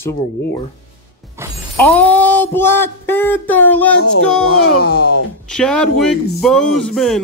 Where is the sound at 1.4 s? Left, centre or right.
Centre.